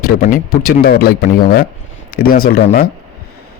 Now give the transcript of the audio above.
Subscribe பண்ணி பிடிச்சிருந்தா ஒரு லைக் பண்ணிக்கோங்க. இது ஏன் சொல்கிறேன்னா,